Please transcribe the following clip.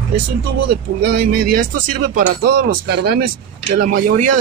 Es un tubo de pulgada y media. Esto sirve para todos los cardanes de la mayoría de